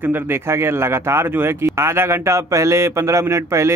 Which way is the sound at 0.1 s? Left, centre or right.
Right.